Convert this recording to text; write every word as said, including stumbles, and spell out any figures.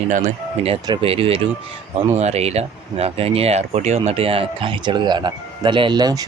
പിന്നെ എത്ര പേര് വരും ഒന്നും അറിയില്ല. ഞങ്ങൾക്ക് ഇനി എയർപോർട്ടിൽ വന്നിട്ട് ഞാൻ കാഴ്ചകൾ കാണാം. എന്തായാലും എല്ലാം.